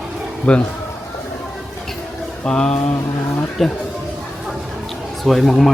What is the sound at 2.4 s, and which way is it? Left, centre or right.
Speech, centre.